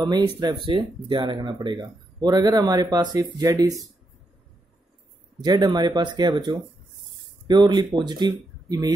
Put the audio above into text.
हमें इस तरफ से ध्यान रखना पड़ेगा। और अगर हमारे पास if Z हमारे पास क्या है बच्चों, purely positive image.